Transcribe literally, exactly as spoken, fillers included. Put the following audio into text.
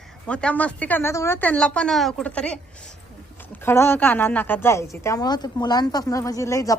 मग त्या मस्ती करण्यात उलट त्यांना पण अं, कुठंतरी खडं कानात नाकात जायची. त्यामुळं ते मुलांपासून म्हणजे लई जप.